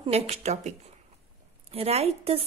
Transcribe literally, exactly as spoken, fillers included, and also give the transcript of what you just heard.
Next topic. Write the.